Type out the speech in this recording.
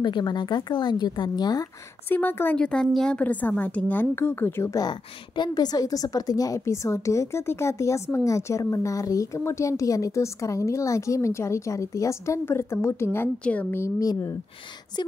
Bagaimanakah kelanjutannya? Simak kelanjutannya bersama dengan Gugu Juba. Dan besok itu sepertinya episode ketika Tias mengajar menari, kemudian Dian itu sekarang ini lagi mencari-cari Tias dan bertemu dengan Cemimin.